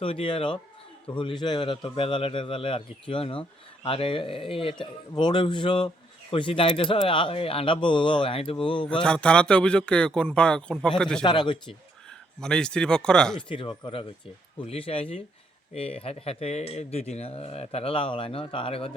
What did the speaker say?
Saudi আরব তো police এবার তো বেজালে টেজালে আর কিচ্ছু হয় না। আর বোর্ড অফিসও কইছি নাই তো আন্ডা বউ আমি তো বউ। থানাতে অভিযোগ কোন পক্ষ দিয়েছিল? তারা করছে। মানে স্ত্রী পক্ষরা? স্ত্রী পক্ষরা করছে। পুলিশ আইছি হাতে 2 দিন তারা লাগালাই না তার।